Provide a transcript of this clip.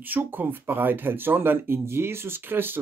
Zukunft bereithält, sondern in Jesus Christus.